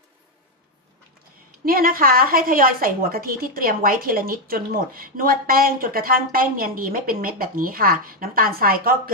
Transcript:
เนี่ยนะคะให้ทยอยใส่หัวกะทิที่เตรียมไว้ทีละนิดจนหมด นวดแป้งจนกระทั่งแป้งเนียนดีไม่เป็นเม็ดแบบนี้ค่ะ น้ำตาลทรายก็เกือบ